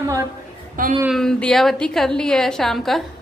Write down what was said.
और हम दियाबत्ती कर लिए है शाम का।